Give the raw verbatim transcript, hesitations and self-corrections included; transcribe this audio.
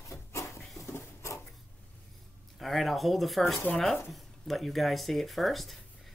All right, I'll hold the first one up, let you guys see it first.